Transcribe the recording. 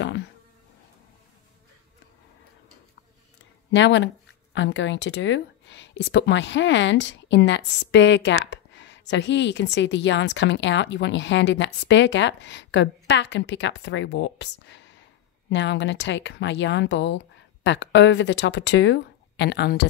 On. Now what I'm going to do is put my hand in that spare gap. So here you can see the yarn's coming out. You want your hand in that spare gap, go back and pick up 3 warps. Now I'm going to take my yarn ball back over the top of 2 and under.